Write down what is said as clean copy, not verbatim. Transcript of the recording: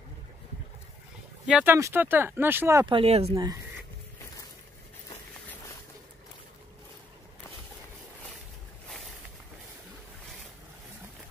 Я там что-то нашла полезное.